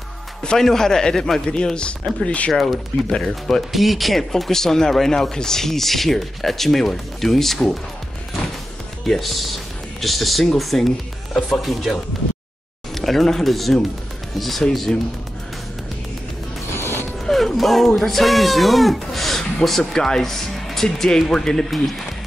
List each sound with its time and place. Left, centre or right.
0.4 s speech: centre
1.5 s speech: centre
2.5 s speech: centre
9.0 s speech: centre
17.3 s speech: centre